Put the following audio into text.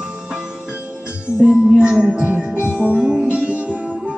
Bên nhau thật khó.